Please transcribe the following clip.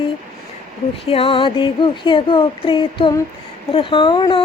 ഗുഹ്യാദിഗുഹ്യഗോപ്ത്രീ ത്വം ഗൃഹാണ.